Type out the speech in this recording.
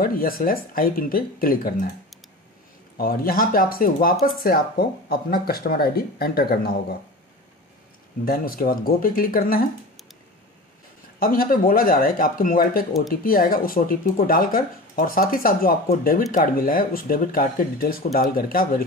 या slash I pin पे click करना है और यहाँ पे आपसे वापस से आपको अपना customer ID enter करना होगा। Then उसके बाद गो पे क्लिक करना है। अब यहाँ पे बोला जा रहा है कि आपके मोबाइल पे एक OTP आएगा, उस OTP को डालकर और साथ ही साथ जो आपको डेबिट कार्ड मिला है उस डेबिट कार्ड के डिटेल्स को डाल करके आप।